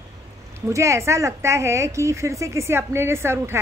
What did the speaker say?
मुझे ऐसा लगता है कि फिर से किसी अपने ने सर उठाया।